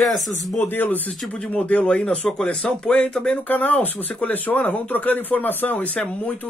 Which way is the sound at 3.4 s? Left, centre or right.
Left.